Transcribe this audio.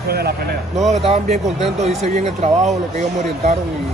Después de la pelea. No, estaban bien contentos, hice bien el trabajo, lo que ellos me orientaron. Y